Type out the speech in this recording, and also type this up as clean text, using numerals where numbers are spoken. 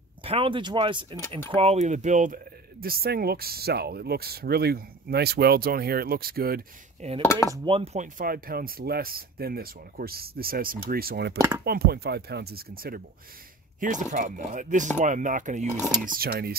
Poundage-wise and quality of the build, this thing looks solid. It looks really nice welds on here. It looks good. And it weighs 1.5 pounds less than this one. Of course, this has some grease on it, but 1.5 pounds is considerable. Here's the problem, though. This is why I'm not going to use these Chinese